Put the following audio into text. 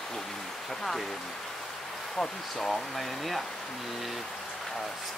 กลุ่มชัดเจน ข้อที่สองในเนี้ยมี